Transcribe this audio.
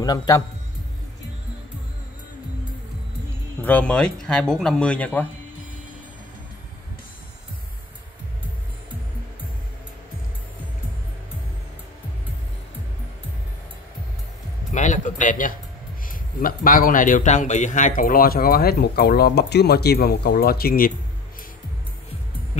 500. RMX 2450 nha các bác. Máy là cực đẹp nha. Ba con này đều trang bị hai cầu loa cho các bác hết, một cầu loa bắp chuối mỏ chim và một cầu loa chuyên nghiệp.